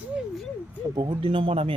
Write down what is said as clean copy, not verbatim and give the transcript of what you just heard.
বহুত দিনৰ মূৰত আমি।